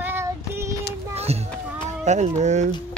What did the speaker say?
Well, do you know how? Hello.